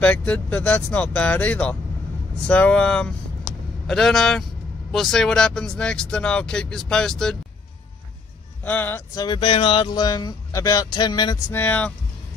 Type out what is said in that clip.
Expected, but that's not bad either. So I don't know, we'll see what happens next and I'll keep you posted. Alright, so we've been idling about 10 minutes now.